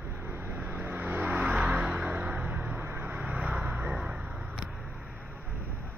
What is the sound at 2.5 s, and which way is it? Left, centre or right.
Vehicle, right.